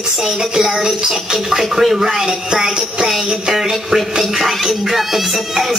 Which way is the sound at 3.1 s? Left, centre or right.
Centre.